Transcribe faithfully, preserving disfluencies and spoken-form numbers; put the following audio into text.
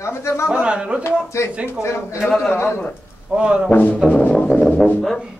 ¿Va a meter más? Bueno, en el último. Sí, cinco. Sí, el último. Ahora vamos a.